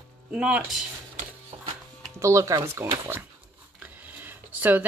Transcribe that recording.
Not the look I was going for. So